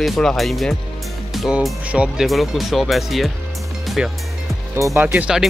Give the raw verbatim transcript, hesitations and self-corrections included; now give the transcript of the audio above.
ये थोड़ा हाई में है, तो शॉप देख लो, कुछ शॉप ऐसी है। तो बाकी स्टार्टिंग।